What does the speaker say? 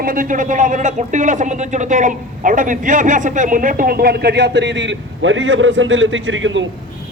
സംബന്ധിച്ചിടത്തോളം, അവരുടെ കുട്ടികളെ സംബന്ധിച്ചിടത്തോളം അവരുടെ വിദ്യാഭ്യാസത്തെ മുന്നോട്ട് കൊണ്ടുപോകാൻ കഴിയാത്ത രീതിയിൽ വലിയ പ്രതിസന്ധിയിൽ എത്തിച്ചിരിക്കുന്നു.